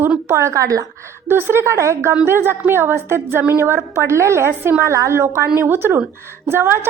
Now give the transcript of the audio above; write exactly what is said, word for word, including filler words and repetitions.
पळ काढला. दुसरीकडे गंभीर जखमी अवस्थेत जमिनीवर पडलेल्या सीमाला लोकांनी उचलून जवळच्या.